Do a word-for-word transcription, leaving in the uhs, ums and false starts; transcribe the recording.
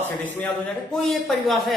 Oxidation याद हो जाएगा। कोई एक परिभाषा।